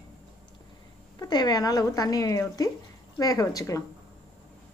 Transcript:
இப்போ தேவையான அளவு தண்ணியை ஊற்றி வேக வச்சுக்கலாம்.